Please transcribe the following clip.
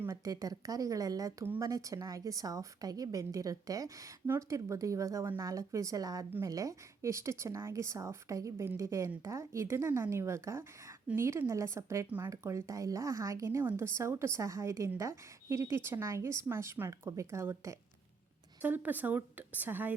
ಮತ್ತು ತರಕಾರಿಗಳೆಲ್ಲ ತುಂಬಾ ಚೆನ್ನಾಗಿ ಸಾಫ್ಟಾಗಿ ಬೆಂದಿರುತ್ತೆ. ನೋಡ್ತಿರ್ಬೋದು, ಇವಾಗ ಒಂದು 4 ವಿಸಲ್ ಆದಮೇಲೆ ಎಷ್ಟು ಚೆನ್ನಾಗಿ ಸಾಫ್ಟಾಗಿ ಬೆಂದಿದೆ ಅಂತ. ಇದನ್ನು ನಾನಿವಾಗ ನೀರನ್ನೆಲ್ಲ ಸಪ್ರೇಟ್ ಮಾಡ್ಕೊಳ್ತಾ ಇಲ್ಲ, ಹಾಗೆಯೇ ಒಂದು ಸೌಟು ಸಹಾಯದಿಂದ ಈ ರೀತಿ ಚೆನ್ನಾಗಿ ಸ್ಮ್ಯಾಶ್ ಮಾಡ್ಕೋಬೇಕಾಗುತ್ತೆ. ಸ್ವಲ್ಪ ಸೌಟ್ ಸಹಾಯ.